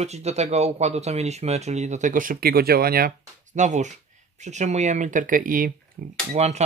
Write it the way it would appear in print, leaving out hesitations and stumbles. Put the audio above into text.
Wrócić do tego układu, co mieliśmy, czyli do tego szybkiego działania. Znowuż przytrzymujemy literkę I, włączamy.